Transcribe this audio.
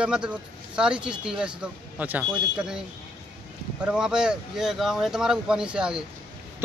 मतलब सारी चीज़ थी वैसे तो। अच्छा। कोई दिक्कत नहीं। पर वहाँ पे ये गांव है तुम्हारा भूपानी से आगे।